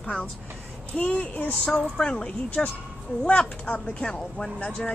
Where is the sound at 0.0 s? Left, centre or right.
Centre.